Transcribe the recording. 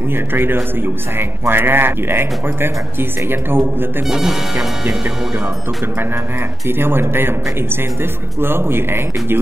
Cũng như là trader sử dụng sàn. Ngoài ra, dự án cũng có kế hoạch chia sẻ doanh thu lên tới 40% dành cho holder token Banana. Thì theo mình, đây là một cái incentive rất lớn của dự án để giữ.